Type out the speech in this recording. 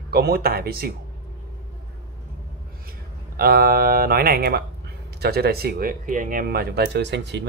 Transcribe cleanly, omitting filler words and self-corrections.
Có mỗi tài với xỉu. Nói này anh em ạ, trò chơi tài xỉu ấy, khi anh em mà chúng ta chơi xanh chín.